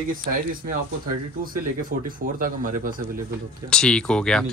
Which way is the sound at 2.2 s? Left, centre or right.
Right.